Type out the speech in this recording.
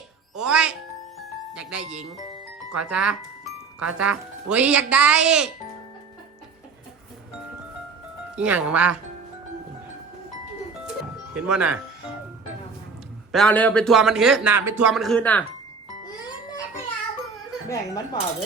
โอ้ย อยากได้หญิง ขอจ้า ขอจ้าอุ้ยอยากได้อหย่างวะ เห็นว่าน่ะ ไปเอาเร็วไปทัวร์มันคืนน่ะไปทัวร์มันคืนน่ะ แบ่งมันเปล่า